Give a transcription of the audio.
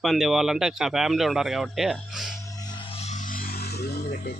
మంది వాళ్ళంటే ఫ్యామిలీ ఉన్నారు కాబట్టి.